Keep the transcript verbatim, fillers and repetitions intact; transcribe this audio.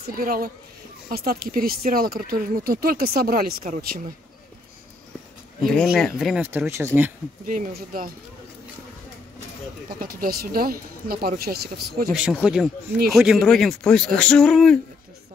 Собирала, остатки перестирала, которые мы тут только собрались, короче, мы. И уже Время, время второй час дня. Время уже, да. Пока туда-сюда, на пару часиков сходим. В общем, ходим, Мне ходим, бродим в поисках шаурмы.